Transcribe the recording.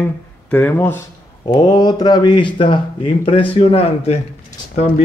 Tenemos otra vista impresionante también.